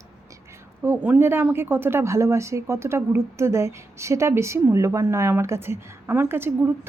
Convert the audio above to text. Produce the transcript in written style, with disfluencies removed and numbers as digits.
ও অন্যেরা আমাকে কতটা ভালোবাসে, কতটা গুরুত্ব দেয়, সেটা বেশি মূল্যবান নয় আমার কাছে। আমার কাছে গুরুত্ব।